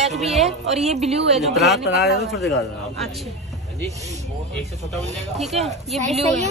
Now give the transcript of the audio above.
Black भी है और ये ब्लू है जो भैया ने पकड़ा हुआ है। फिर दिखा देना। अच्छा ठीक है, ये ब्लू है।